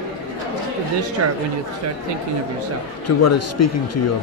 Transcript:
To this chart when you start thinking of yourself. To what it's speaking to you.